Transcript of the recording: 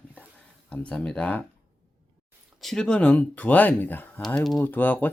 감사합니다. 7번은 두아입니다. 아이고, 두아 꽃.